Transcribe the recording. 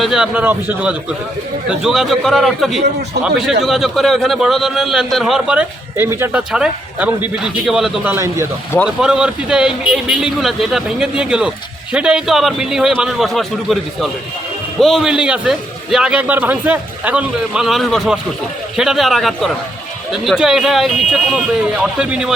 যে আপনারা অফিসে যোগাযোগ করবেন। তো যোগাযোগ করার অর্থ কি? অফিসে যোগাযোগ করে ওখানে বড় ধরনের লেনদেন হওয়ার পরে এই মিটারটা ছাড়ে এবং বিপিডিসিকে বলে তোমরা লাইন দিয়ে দাও। পরবর্তীতে এই বিল্ডিংগুলো যেটা ভেঙে দিয়ে গেল, সেটাই তো আবার বিল্ডিং হয়ে মানুষ বসবাস শুরু করে দিচ্ছে অলরেডি। বহু বিল্ডিং আছে যে আগে একবার ভাঙছে, এখন মানুষ বসবাস করছে, সেটাতে আর আঘাত করে না। তো নিশ্চয় এটা নিশ্চয় কোনো অর্থের বিনিময়ে।